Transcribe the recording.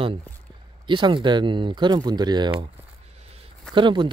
이상된 그런 분들이에요. 그런 분들.